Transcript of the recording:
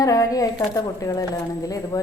റാഗി കഴിക്കാത്ത കുട്ടികളെല്ലാം ആണെങ്കിൽ ഇതുപോലെ.